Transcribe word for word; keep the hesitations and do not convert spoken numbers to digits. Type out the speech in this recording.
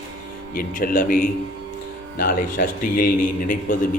என் செல்லமே, நாளை சஷ்டியில் நீ நினைப்பது.